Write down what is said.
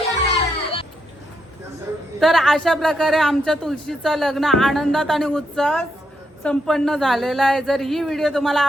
तर अशा प्रकारे आमच्या तुळशीचं लग्न आनंदात आणि उत्साहात संपन्न झालेलं आहे. जर ही व्हिडिओ तुम्हाला